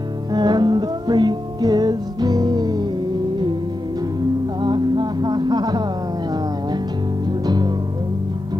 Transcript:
And the freak is me. Ha ha ha ha.